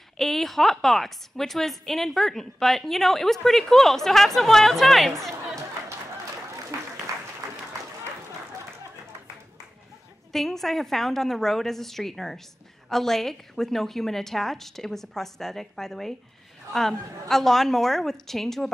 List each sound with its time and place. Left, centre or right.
0.2 s a woman's voice: centre
7.1 s applause: right
10.3 s a woman's voice: centre